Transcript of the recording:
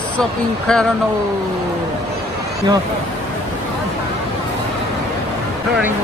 Shopping Karano.